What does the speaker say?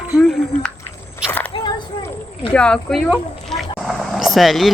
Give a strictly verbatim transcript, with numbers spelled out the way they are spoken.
Дякую. Все, Ліль.